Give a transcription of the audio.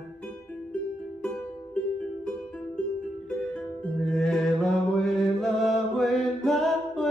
Vuela, vuela, vuela.